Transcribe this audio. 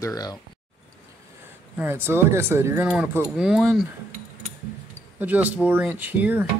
They're out. Alright, so like I said, you're going to want to put one adjustable wrench here.